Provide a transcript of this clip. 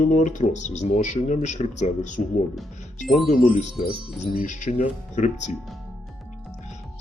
Спондилоартроз – зношення міжхребцевих суглобів, спондилолістез – зміщення хребців.